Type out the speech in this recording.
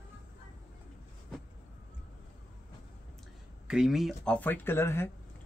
Creamy off white colour है।